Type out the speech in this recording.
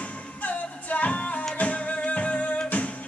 Of the tiger.